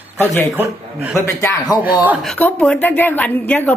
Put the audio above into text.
เขาสิให้คนเพิ่นไปจ้างเฮาบ่ เขาเปิดตั้งแต่อันยังก็